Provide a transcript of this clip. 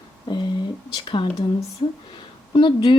Çıkardığınızı. Buna düğüm.